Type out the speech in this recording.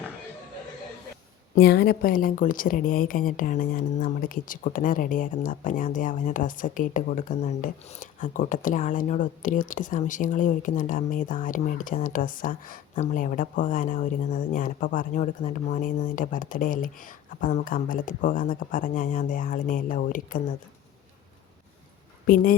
ഞാനപ്പോൾ എല്ലാം കുളിച്ച് റെഡിയായി കഴിഞ്ഞിട്ടാണ് ഞാനിന്ന് നമ്മുടെ കിച്ചുക്കുട്ടനെ റെഡിയാക്കുന്നത്. അപ്പം ഞാൻ ദേ അവന് ഡ്രസ്സൊക്കെ ഇട്ട് കൊടുക്കുന്നുണ്ട്. ആ കൂട്ടത്തിൽ ആളെന്നോട് ഒത്തിരി ഒത്തിരി സംശയങ്ങൾ ചോദിക്കുന്നുണ്ട്. അമ്മ, ഇതാര് മേടിച്ചു തന്ന ഡ്രസ്സാണ്, നമ്മളെവിടെ പോകാനാണ് ഒരുങ്ങുന്നത്? ഞാനപ്പോൾ പറഞ്ഞു കൊടുക്കുന്നുണ്ട്, മോനെ ഇന്ന് നിന്റെ ബർത്ത്ഡേ അല്ലേ, അപ്പോൾ നമുക്ക് അമ്പലത്തിൽ പോകാമെന്നൊക്കെ പറഞ്ഞാൽ ഞാൻ ദേ ആളിനെ എല്ലാം ഒരുക്കുന്നത്. പിന്നെ.